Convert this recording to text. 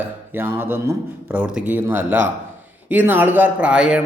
യാതൊന്നും പ്രവർത്തിക്കുന്നതല്ല. ഈ നാളുകാർ പ്രായേണ.